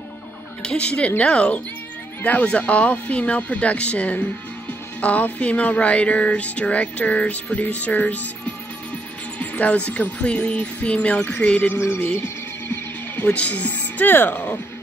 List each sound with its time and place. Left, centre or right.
0.6 s speech: centre
9.4 s speech: left
13.3 s speech: centre